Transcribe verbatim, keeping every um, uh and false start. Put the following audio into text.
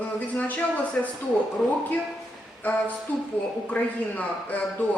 Відзначалося сто років вступу України до